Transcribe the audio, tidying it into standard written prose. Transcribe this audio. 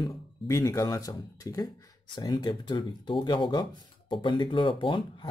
B निकालना चाहूँ, ठीक है, sine capital B, तो वो क्या होगा, परपेंडिकुलर अपॉन।